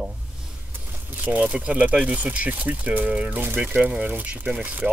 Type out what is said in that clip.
Ils sont à peu près de la taille de ceux de chez Quick, Long Bacon, Long Chicken, etc.